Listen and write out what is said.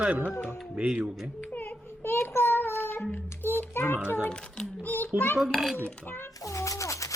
가입을 할까? 매일이 오게. 이거 얼마 안 하잖아. 호두까기도 있다.